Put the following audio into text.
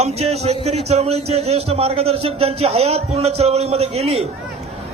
आमचे शेतकरी चळवळीचे ज्येष्ठ मार्गदर्शक, ज्यांची हयात पूर्ण चळवळीमध्ये गेली.